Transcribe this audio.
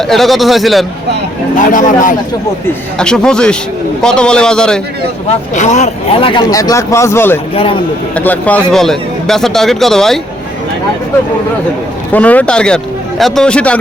এটা কত চাইছিলেন? 125। কত বলে বাজারে? 1 লাখ 5 বলে। 1 লাখ 5 বলে। বেচার টার্গেট কত ভাই? 15 টার্গেট। এত বেশি টার্গেট।